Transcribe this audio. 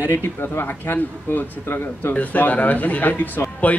Narrative अथवा आख्यानको क्षेत्रको जस्तै धारावासीजीले। काव्यिक।